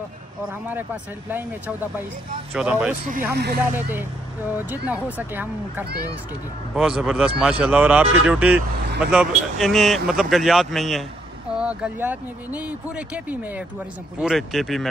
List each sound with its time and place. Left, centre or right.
2.5 s speech: centre
3.3 s speech: right
4.6 s speech: centre